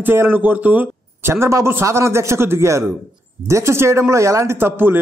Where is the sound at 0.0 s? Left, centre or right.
Right.